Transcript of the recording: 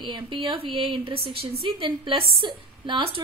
P of A intersection C, then plus last.